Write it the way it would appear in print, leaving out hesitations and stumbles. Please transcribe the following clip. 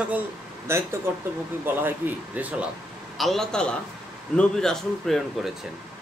সকল দায়িত্ব কর্তব্যকে বলা হয় কি? রিসালাত। আল্লাহ তাআলা নবী রাসূল প্রেরণ করেছেন।